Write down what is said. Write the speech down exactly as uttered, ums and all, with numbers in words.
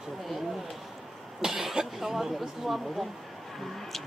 Nee. Zuschauer, du bist nur am Rum.